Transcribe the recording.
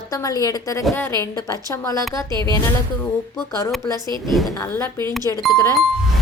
கொத்தமல்லி எடுத்துருக்கேன், 2 பச்சை மிளகா, தேவையான அளவுக்கு உப்பு, கருவேப்பிலை சேர்த்து இதை நல்லா பிழிஞ்சு எடுத்துக்கிறேன்.